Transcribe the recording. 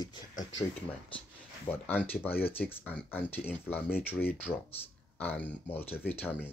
Treatment, but antibiotics and anti-inflammatory drugs and multivitamins.